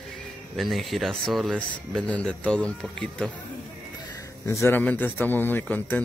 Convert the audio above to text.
Venden girasoles, venden de todo un poquito. Sinceramente estamos muy contentos.